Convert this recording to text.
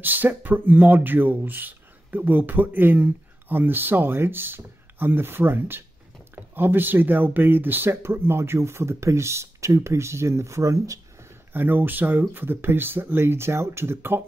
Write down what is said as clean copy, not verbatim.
Separate modules that we'll put in on the sides and the front. Obviously there'll be the separate module for the piece, two pieces in the front, and also for the piece that leads out to the cot.